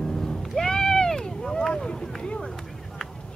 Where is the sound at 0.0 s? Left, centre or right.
Centre.